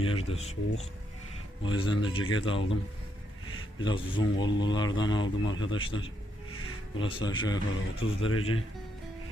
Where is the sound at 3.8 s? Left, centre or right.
Centre.